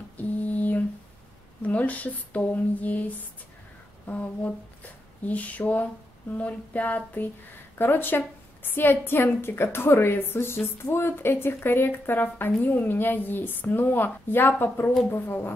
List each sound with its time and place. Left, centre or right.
0.2 s a sound: left
1.6 s speech: left
4.1 s a woman's voice: left